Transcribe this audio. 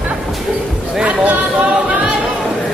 Nee,